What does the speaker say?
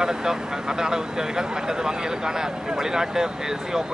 கட்டண சேவைகள், மற்றது வங்கிகளுக்கான வெளிநாட்டு LC.